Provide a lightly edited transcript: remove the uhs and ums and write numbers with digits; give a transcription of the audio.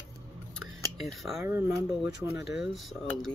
If I remember which one it is, I'll leave.